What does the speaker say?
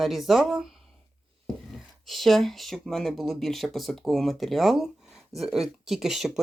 Нарізала ще, щоб в мене було більше посадкового матеріалу. Тільки що.